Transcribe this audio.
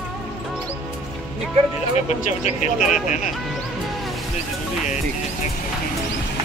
बच्चे बच्चे खेलते रहते हैं ना, इसलिए जरूरी है।